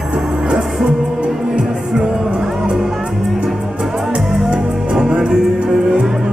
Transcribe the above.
La faune et la flore, on allume le.